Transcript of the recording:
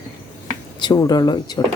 ചൂടുവെള്ളം ഒഴിച്ച് കൊടുക്കാം.